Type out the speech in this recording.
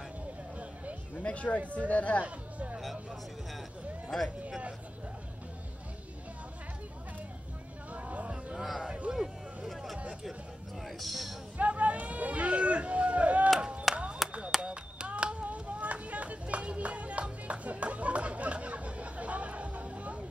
Let me make sure I can see that hat. Yeah, I see the hat. All right. Nice. Go, Brody! Good job, Bob. Oh, hold on. You have the baby and an outfit too. Oh.